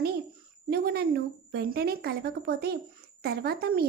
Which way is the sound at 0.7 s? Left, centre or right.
Right.